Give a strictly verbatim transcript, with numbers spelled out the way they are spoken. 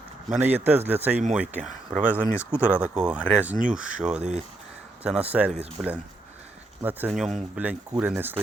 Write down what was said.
У мене є тест для цієї мойки. Привезли мені скутера такого грязнющого, дивіться. Це на сервіс, блін. На це в ньому, блін, кури несли.